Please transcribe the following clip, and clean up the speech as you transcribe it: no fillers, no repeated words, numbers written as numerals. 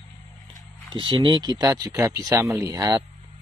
Di sini kita juga bisa melihat.